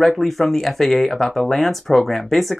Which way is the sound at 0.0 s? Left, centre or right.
Centre.